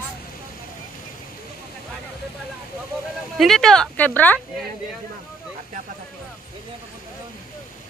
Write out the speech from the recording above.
Hindi to, kebra?